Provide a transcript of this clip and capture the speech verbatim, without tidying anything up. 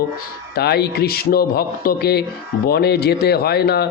তাই কৃষ্ণ ভক্তকে বনে যেতে হয় না।